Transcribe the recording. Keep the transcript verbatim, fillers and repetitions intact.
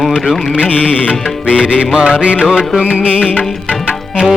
വിരിമാറിലൊതുങ്ങി.